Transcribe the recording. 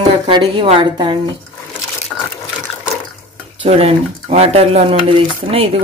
కడిగి వాడతాండి. చూడండి, వాటర్లో నుండి తీస్తున్నా. ఇది.